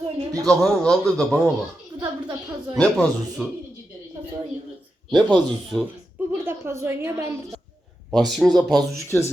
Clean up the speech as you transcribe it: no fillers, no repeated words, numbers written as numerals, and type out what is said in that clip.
Bir kafanı kaldır da bana bak. Bu da burada paz oynuyor. Ne pazusu? Paz oynuyor. Ne pazusu? Bu burada paz oynuyor, ben burada. Başımıza pazucu kesildi.